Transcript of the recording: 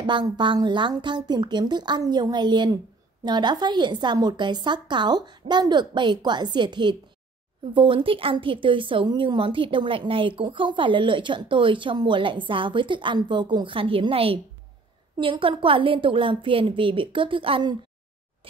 Bàng vàng lang thang tìm kiếm thức ăn nhiều ngày liền. Nó đã phát hiện ra một cái xác cáo đang được bầy quạ rỉa thịt. Vốn thích ăn thịt tươi sống nhưng món thịt đông lạnh này cũng không phải là lựa chọn tồi trong mùa lạnh giá với thức ăn vô cùng khan hiếm này. Những con quạ liên tục làm phiền vì bị cướp thức ăn.